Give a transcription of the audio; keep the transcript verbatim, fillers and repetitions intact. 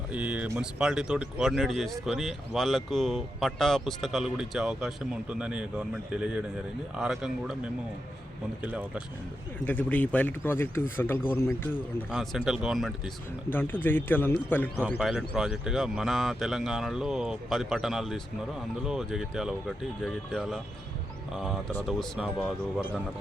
ఈ మున్సిపాలిటీ తోటి కోఆర్డినేట్ చేసుకొని వాళ్లకు పట్టా పుస్తకాలు కూడా ఇచ్చే అవకాశం ఉంటుందని గవర్నమెంట్ తెలియజేయడం జరిగింది. ఆ రకంగా కూడా మేము ముందుకెళ్ళే అవకాశం ఉంది. అంటే ఇప్పుడు ఈ pilot project central government ఆ, సెంట్రల్ గవర్నమెంట్ తీసుకుంది. దాంట్లో జగిత్యాల అనేది పైలట్ ప్రాజెక్ట్. ఆ, పైలట్ ప్రాజెక్టుగా మన తెలంగాణలో పది పట్టణాలు తీసుకున్నారు. అందులో జగిత్యాల ఒకటి, జగిత్యాల, ఆ, తర్వాత హుస్నాబాదు, వర్ధన్న.